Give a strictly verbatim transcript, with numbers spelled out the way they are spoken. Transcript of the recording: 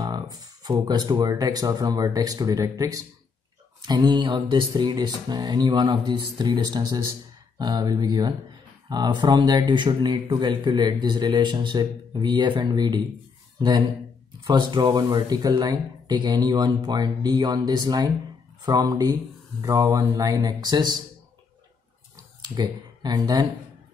Focus to vertex or from vertex to directrix. Any of these three, any one of these three distances uh, will be given. Uh, from that you should need to calculate this relationship V F and V D. Then first draw one vertical line, take any one point D on this line. From D draw one line axis, okay, and then